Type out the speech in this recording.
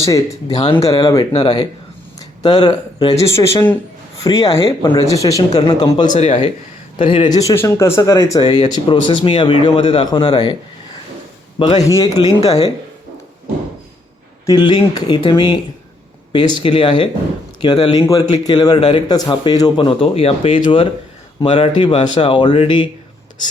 भाषेत ध्यान करायला भेटणार आहे. तर रजिस्ट्रेशन फ्री आहे, पण रजिस्ट्रेशन करणं कंपल्सरी आहे. तर हे रजिस्ट्रेशन कसं करायचं आहे याची प्रोसेस मी या व्हिडिओमध्ये दाखवणार आहे. बघा, ही एक लिंक आहे. ती लिंक इथे मी पेस्ट केली आहे किंवा त्या लिंकवर क्लिक केल्यावर डायरेक्टच हा पेज ओपन होतो. या पेजवर मराठी भाषा ऑलरेडी.